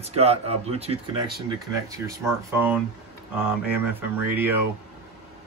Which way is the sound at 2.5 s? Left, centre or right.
Centre.